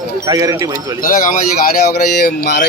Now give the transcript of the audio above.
काय गॅरंटी म्हणजे? चला कामाची गाड्या वगैरे हे मारा.